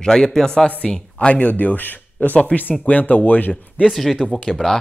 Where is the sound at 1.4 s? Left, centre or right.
Left.